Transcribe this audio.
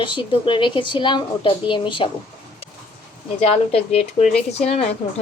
সিদ্ধ করে রেখেছিলাম, ওটা দিয়ে মিশাবো। এই যে আলুটা গ্রেট করে রেখেছিলাম, এখন ওটা।